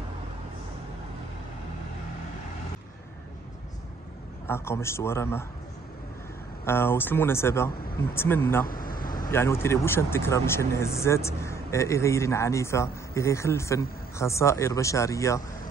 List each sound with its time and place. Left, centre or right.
4.5 s speech: centre
6.6 s speech: centre
8.6 s vehicle: left
9.1 s speech: centre